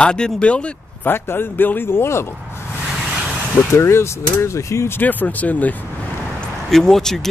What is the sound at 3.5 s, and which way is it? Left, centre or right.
Speech, left.